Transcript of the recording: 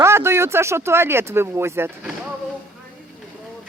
Радуються, що туалет вивозять.